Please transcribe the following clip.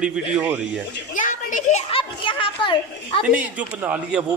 Video हो रही है। यहाँ पर देखिए, अब यहाँ पर नहीं, जो बना लिया वो।